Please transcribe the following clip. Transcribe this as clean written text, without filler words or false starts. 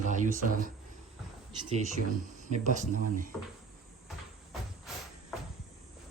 Layo sa station. May bus naman eh.